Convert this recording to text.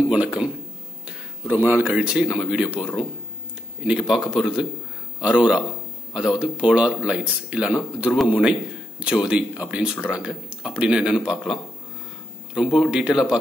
வணக்கம். ரொம்ப நாள் கழித்து நம்ம வீடியோ போடுறோம். இன்றைக்கி பார்க்க போகிறது அரோரா, அதாவது போலார் லைட்ஸ் இல்லைன்னா துருவமுனை ஜோதி அப்படின்னு சொல்கிறாங்க. அப்படின்னு என்னென்னு பார்க்கலாம். ரொம்ப டீட்டெயிலாக பார்க்க.